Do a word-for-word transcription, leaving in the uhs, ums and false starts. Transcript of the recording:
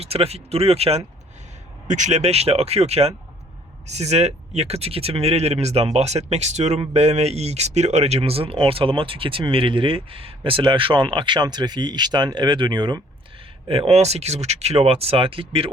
Trafik duruyorken, üç ile beş ile akıyorken size yakıt tüketim verilerimizden bahsetmek istiyorum. B M W i X bir aracımızın ortalama tüketim verileri, mesela şu an akşam trafiği, işten eve dönüyorum. on sekiz buçuk kilowatt saatlik bir